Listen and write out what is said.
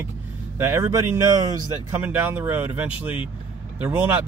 That everybody knows that coming down the road, eventually there will not